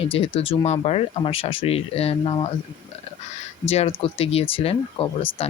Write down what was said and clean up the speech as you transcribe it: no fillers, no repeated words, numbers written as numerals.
যেহেতু জুমাবার, আমার শাশুড়ির নামাজ জিয়ারত করতে গিয়েছিলেন কবরস্থান।